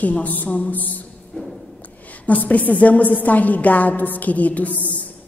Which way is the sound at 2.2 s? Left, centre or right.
Left.